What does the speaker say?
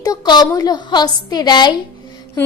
কমল হস্তে রায়।